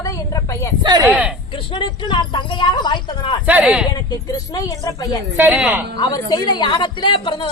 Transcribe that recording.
என்ற பெயர். சரி. கிருஷ்ணனுக்கு நான் தங்கையாக வாய்த்ததனால் சரி. எனக்கு கிருஷ்ணை என்ற பெயர். சரிம்மா. அவர் செய்த யாகத்திலே பிறந்தது.